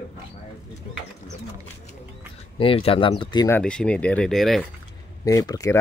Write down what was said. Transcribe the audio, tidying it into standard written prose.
Ini jantan betina di sini, dere-dere. Ini perkiraan.